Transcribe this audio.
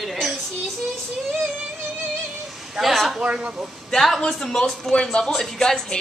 That was a boring level. That was the most boring level. If you guys hate